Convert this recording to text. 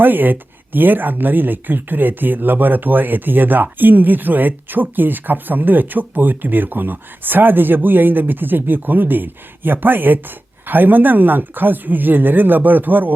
Et, diğer adlarıyla kültür eti, laboratuvar eti ya da in vitro et çok geniş kapsamlı ve çok boyutlu bir konu. Sadece bu yayında bitecek bir konu değil. Yapay et, hayvandan alınan kas hücreleri laboratuvar